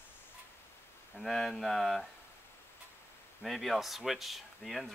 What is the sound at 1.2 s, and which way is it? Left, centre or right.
Speech, centre.